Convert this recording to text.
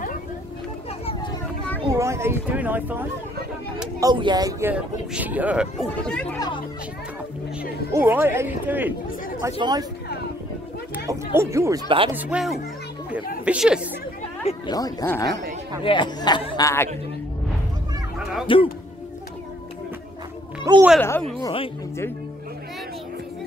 All right, how you doing? High five. Oh, yeah, yeah. Oh, she hurt. Oh, she's tough, isn't she? All right, how you doing? High five. Oh, you're as bad as well. Oh, you're vicious. Like that. Yeah. Hello. You. Oh, hello. All right, you doing?